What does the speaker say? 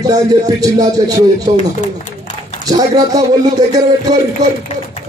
అని చెప్పి జిల్లా అధ్యక్షుడు చెప్తా ఉన్నా. జాగ్రత్త, ఒళ్ళు దగ్గర పెట్టుకోరు.